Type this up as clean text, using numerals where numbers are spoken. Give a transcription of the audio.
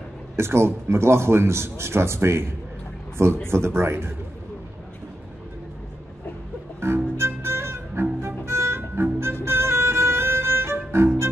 It's called McLaughlin's Strathspey for the Bride.